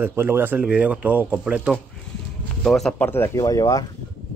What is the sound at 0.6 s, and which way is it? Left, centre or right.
Speech, centre.